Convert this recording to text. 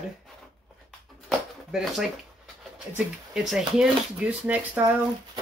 But it's like, it's a hinged gooseneck style.